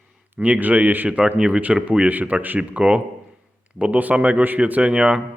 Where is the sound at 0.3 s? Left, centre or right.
Right.